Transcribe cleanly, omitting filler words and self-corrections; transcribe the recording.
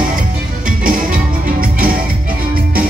(no speech)